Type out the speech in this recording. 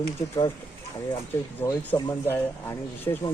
Trust आणि आमचे जवळीक संबंध आहे आणि विशेष म्हणजे.